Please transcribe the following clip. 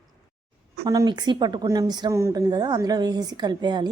మనం మిక్సీ పట్టుకున్న మిశ్రమం ఉంటుంది కదా, అందులో వేసేసి కలిపేయాలి.